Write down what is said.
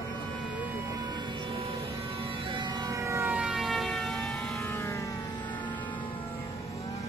(no speech)